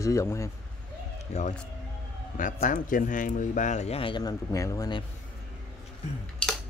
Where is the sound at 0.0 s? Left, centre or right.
Centre.